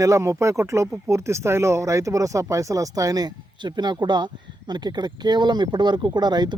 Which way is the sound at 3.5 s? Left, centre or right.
Right.